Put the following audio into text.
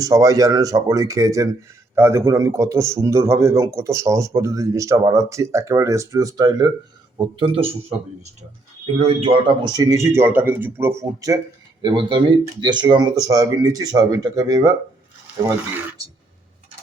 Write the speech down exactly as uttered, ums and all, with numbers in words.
সবাই জানেন, সকলেই খেয়েছেন। তা দেখুন আমি কত সুন্দরভাবে এবং কত সহজ পদ্ধতিতে জিনিসটা বানাচ্ছি, একেবারে রেস্টুরেন্ট স্টাইলের অত্যন্ত সুস্বাদু জিনিসটা। এগুলো আমি জলটা বসিয়ে নিয়েছি, জলটা কিন্তু পুরো ফুটছে। এর মধ্যে আমি দেড়শো গ্রাম মতো সয়াবিন নিচ্ছি, সয়াবিনটাকে আমি এবার এবার দিয়ে দিচ্ছি।